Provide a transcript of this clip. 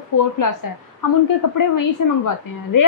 4+ है, हम उनके कपड़े वहीं से मंगवाते हैं।